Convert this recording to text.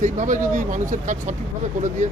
সেইভাবে যদি মানুষের কাজ সঠিকভাবে করে দিয়ে।